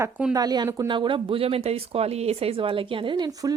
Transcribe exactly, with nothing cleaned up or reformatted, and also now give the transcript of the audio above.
తక్కువ ఉండాలి అనుకున్నా కూడా భుజం ఎంత తీసుకోవాలి, ఏ సైజు వాళ్ళకి అనేది నేను ఫుల్.